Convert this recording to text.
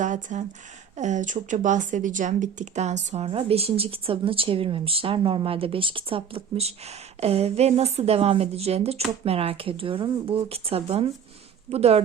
Zaten çokça bahsedeceğim bittikten sonra. 5. kitabını çevirmemişler. Normalde 5 kitaplıkmış. Ve nasıl devam edeceğini de çok merak ediyorum. Bu kitabın bu 4.